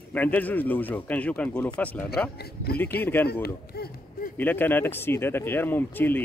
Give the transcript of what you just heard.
ما عندها جوج الوجوه، كنجيو كنقولوا face الهضرة واللي كاين كنقولوا. الا كان هذاك السيد هذاك غير ممثل.